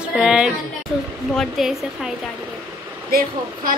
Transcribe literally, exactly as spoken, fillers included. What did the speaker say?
Bread तो बहुत देर से खाई जा रही है। देखो।